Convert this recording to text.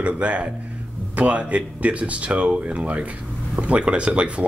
To that, but it dips its toe in like what I said, like.